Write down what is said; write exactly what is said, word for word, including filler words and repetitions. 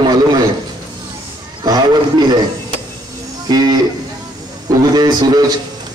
मालूम है, कहावत भी है कि उगते सूरज।